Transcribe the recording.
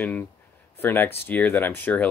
For next year that I'm sure he'll